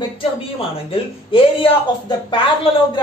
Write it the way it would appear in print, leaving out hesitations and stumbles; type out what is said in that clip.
Vector ബിയും ആണെങ്കിൽ area of the parallelogram.